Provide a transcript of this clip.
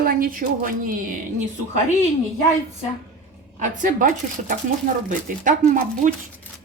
Нічого, ні сухарі, ні яйця. А це бачу, що так можна робити. І так, мабуть,